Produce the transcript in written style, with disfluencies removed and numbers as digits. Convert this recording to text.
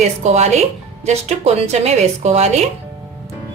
వేసుకోవాలి, జస్ట్ కొంచెమే వేసుకోవాలి.